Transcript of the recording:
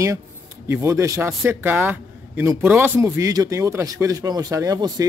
E vou deixar secar. E no próximo vídeo eu tenho outras coisas para mostrarem a vocês.